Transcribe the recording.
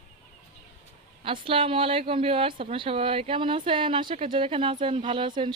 আসসালামু আলাইকুম ভিউয়ার্স, আপনারা সবাই কেমন আছেন? আশা করি যেখানে আছেন ভালো আছেন,